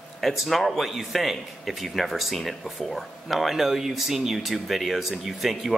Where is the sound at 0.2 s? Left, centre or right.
Centre.